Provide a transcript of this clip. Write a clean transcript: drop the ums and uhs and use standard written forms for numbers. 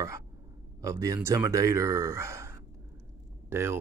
Of the Intimidator, Dale.